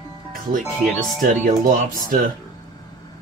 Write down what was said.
Click here to study a lobster.